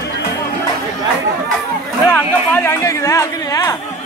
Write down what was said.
அங்க பாதி அங்கே இருக்குது அக்னியா.